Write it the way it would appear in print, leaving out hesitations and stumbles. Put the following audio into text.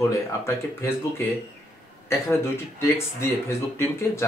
হলে আপনাকে ফেসবুকে এখানে দুইটি টেক্সট দিয়ে ফেসবুক টিমকে।